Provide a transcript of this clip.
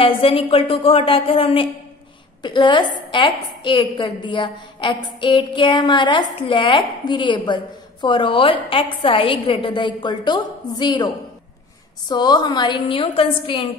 Less than equal to को हटाकर हमने प्लस x8 कर दिया। x8 क्या है हमारा? Slack variable for all xi greater than equal to 0। So हमारी न्यू कंस्ट्रेंट।